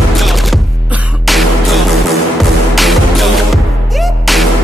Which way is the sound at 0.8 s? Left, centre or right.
Right.